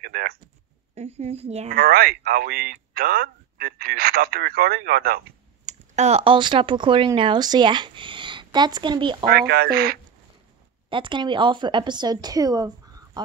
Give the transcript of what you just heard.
In there. Yeah. All right. Are we done? Did you stop the recording or no? I'll stop recording now. So yeah, that's gonna be all All right, guys. For episode 2 of.